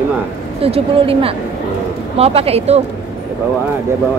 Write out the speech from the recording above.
75. Mau pakai itu? Dia bawa.